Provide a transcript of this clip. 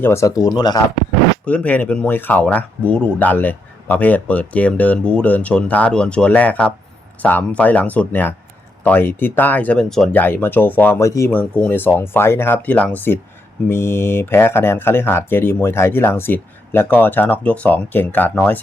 จังหวัดสตูลนู่นแหละครับ พื้นเพเนี่ยเป็นมวยเข่านะ บู๊ดุดันเลย ประเภทเปิดเกมเดินบู๊เดินชนท้าดวลชวนแรกครับ3ไฟต์หลังสุดเนี่ยต่อยที่ใต้จะเป็นส่วนใหญ่มาโชว์ฟอร์มไว้ที่เมืองกรุงใน 2 ไฟต์นะครับที่รังสิตมีแพ้คะแนนคฤหาสน์เจดีมวยไทยที่รังสิตแล้วก็ชนะน็อกยก 2 เก่งกาจน้อย